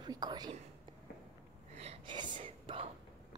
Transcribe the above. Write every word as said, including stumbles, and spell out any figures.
Recording. This, bro.